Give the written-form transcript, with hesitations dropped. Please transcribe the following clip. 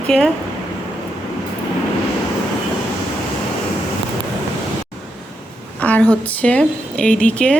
আর হচ্ছে এইদিকে।